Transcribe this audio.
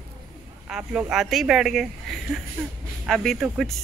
आप लोग आते ही बैठ गए। अभी तो कुछ।